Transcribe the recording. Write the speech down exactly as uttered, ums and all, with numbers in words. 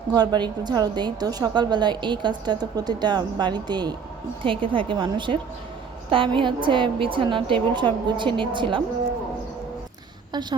ঘর বাড়ি একটু ঝাড়ু দেই। তো সকালবেলায় এই কাজটা তো প্রতিটা বাড়িতেই থেকে থাকে মানুষের। তাই আমি হচ্ছে বিছানা টেবিল সব গুছিয়ে নিচ্ছিলাম। আর।